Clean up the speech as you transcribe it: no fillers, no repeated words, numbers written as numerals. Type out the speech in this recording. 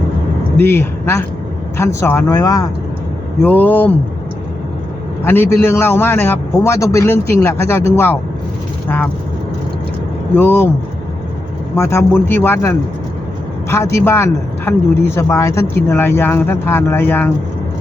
ดีนะ ท่านสอนไว้ว่า โยม อันนี้เป็นเรื่องเล่ามานะครับ ผมว่าต้องเป็นเรื่องจริงแหละ เขาเจ้าจึงเว้านะครับ โยม มาทำบุญที่วัดนั่น พระที่บ้านน่ะท่านอยู่ดีสบาย ท่านกินอะไรยัง ท่านทานอะไรยัง